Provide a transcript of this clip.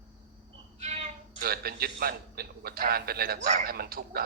เกิดเป็นยึดมั่นเป็นอุปทานเป็นอะไรต่างๆ ให้มันทุกข์ได้